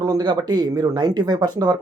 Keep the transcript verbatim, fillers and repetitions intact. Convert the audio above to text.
ఉంది కాబట్టి మీరు ninety five percent వరకు.